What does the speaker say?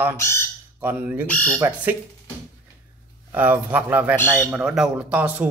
Còn những chú vẹt xích hoặc là vẹt này mà nó đầu nó to xù.